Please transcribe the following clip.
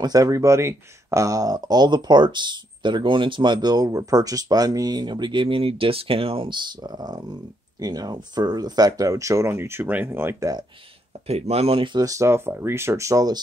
With everybody. All the parts that are going into my build were purchased by me. Nobody gave me any discounts, you know, for the fact that I would show it on YouTube or anything like that. I paid my money for this stuff. I researched all this.